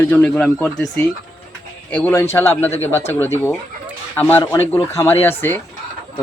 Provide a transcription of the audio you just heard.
জন্য এগুলো আমি করতেছি। এগুলো ইনশাল্লাহ আপনাদেরকে বাচ্চাগুলো দিব। আমার অনেকগুলো খামারি আছে। তো।